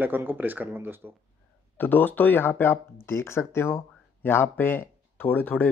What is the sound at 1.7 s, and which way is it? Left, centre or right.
Speech, left.